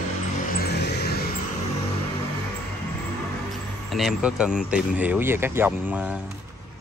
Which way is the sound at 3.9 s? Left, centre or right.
Centre.